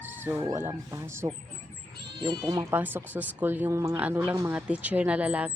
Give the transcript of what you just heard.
So, walang pasok. Yung pumapasok sa school, yung mga ano lang, mga teacher na lalaki.